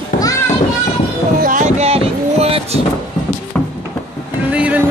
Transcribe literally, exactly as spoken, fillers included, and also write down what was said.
Bye, Daddy. Bye, Daddy. What? You leaving me?